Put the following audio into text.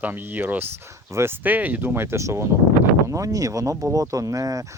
Там її розвести і думаєте, що воно буде. Воно ні, воно болото не.